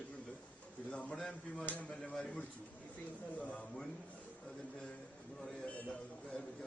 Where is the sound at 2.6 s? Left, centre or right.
Left; by 5.7 s centre.